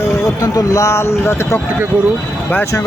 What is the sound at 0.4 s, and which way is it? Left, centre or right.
Speech, left.